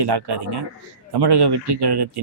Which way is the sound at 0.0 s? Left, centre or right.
Right.